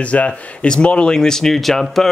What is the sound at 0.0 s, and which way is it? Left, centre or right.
Speech, left.